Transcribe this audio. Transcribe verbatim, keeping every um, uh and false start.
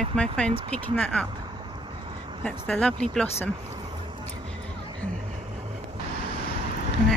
If my phone's picking that up, that's the lovely blossom. And, and